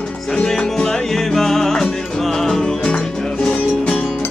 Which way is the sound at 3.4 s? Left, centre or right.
Left.